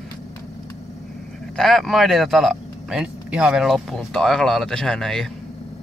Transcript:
Tää maideta tala. Ei nyt ihan vielä loppuun, mutta aika lailla tässä näin.